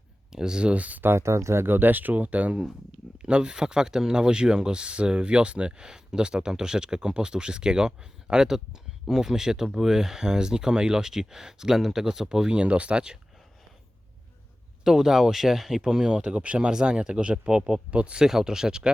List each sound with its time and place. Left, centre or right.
0.3 s speech: right
0.6 s speech: right
1.8 s speech: right
3.2 s speech: right
12.5 s speech: right
14.8 s speech: centre; by 16.6 s right
16.6 s speech: right
17.9 s speech: right
18.3 s speech: centre